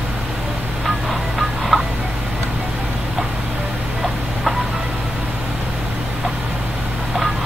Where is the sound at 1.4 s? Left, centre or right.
Centre.